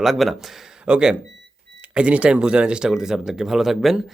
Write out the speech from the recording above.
লাগবে না। ওকে, এই জিনিসটা আমি বোঝানোর চেষ্টা করতেছি আপনাদেরকে। ভালো থাকবেন।